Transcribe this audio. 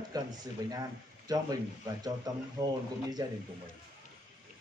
Cần sự bình an cho mình và cho tâm hồn cũng như gia đình của mình.